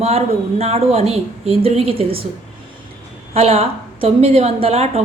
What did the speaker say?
కుమారుడు ఉన్నాడు అని ఇంద్రునికి తెలుసు. అలా 900.